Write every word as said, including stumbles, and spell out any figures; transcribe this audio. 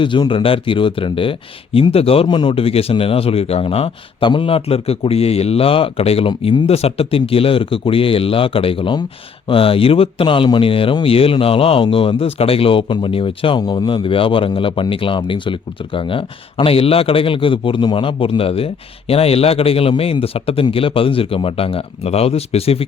June ரெண்டாயிரத்தி இருபத்தி ரெண்டு. இந்த கவர்மெண்ட் நோட்டிஃபிகேஷன் என்ன சொல்லியிருக்காங்கன்னா, தமிழ்நாட்டில் இருக்கக்கூடிய எல்லா கடைகளும், இந்த சட்டத்தின் கீழே இருக்கக்கூடிய எல்லா கடைகளும் இருபத்தி நாலு மணி நேரம் ஏழு நாளும் அவங்க வந்து கடைகளை ஓப்பன் பண்ணி வச்சு அவங்க வந்து அந்த வியாபாரங்களை பண்ணிக்கலாம் அப்படின்னு சொல்லி கொடுத்துருக்காங்க. ஆனால் எல்லா கடைகளுக்கும் இது பொருந்துமானா பொருந்தாது. ஏன்னா எல்லா கடைகளுமே இந்த சட்டத்தின் கீழே பதிஞ்சிருக்க மாட்டாங்க. அதாவது ஸ்பெசிஃபிக்.